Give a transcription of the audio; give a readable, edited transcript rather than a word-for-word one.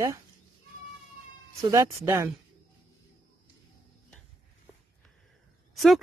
Yeah. So that's done. So.